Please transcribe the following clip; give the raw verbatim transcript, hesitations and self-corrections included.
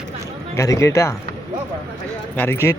গাড়ি কি এটা? গাড়ি গেট।